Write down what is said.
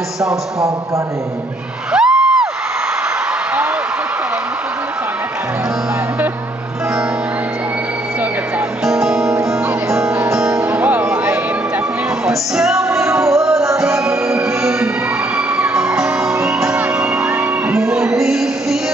This song's called Gunning. Oh, just kidding. This isn't the song I thought it was, but still a good song. Whoa, I am definitely recording. Tell me what I'll never be. Make me feel.